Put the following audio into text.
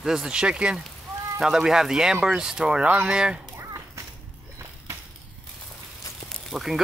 This is the chicken. Now that we have the embers, throw it on there. Looking good.